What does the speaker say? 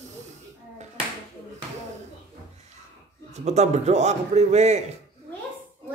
Cepetan berdoa kepriwe. Wes.